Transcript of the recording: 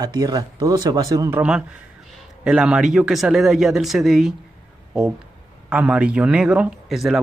A tierra. Todo se va a hacer un ramal. El amarillo que sale de allá del CDI o amarillo negro es de la